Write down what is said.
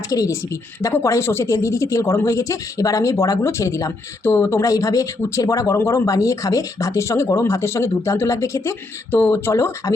আজকের এই রেসিপি। দেখো, কড়াইয়ে সর্ষে তেল দিয়ে দিয়েছি, তেল গরম হয়ে গেছে। এবার আমি এই বড়াগুলো ছেড়ে দিলাম। তো তোমরা এইভাবে উচ্ছের বড়া গরম গরম বানিয়ে খাবে ভাতের সঙ্গে, গরম ভাতের সঙ্গে দুর্দান্ত লাগবে খেতে। তো চলো আমি।